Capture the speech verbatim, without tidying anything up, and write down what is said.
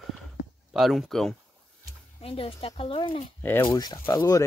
Para um cão. Ainda hoje tá calor, né? É, hoje tá calor,